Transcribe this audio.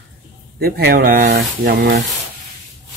Tiếp theo là dòng.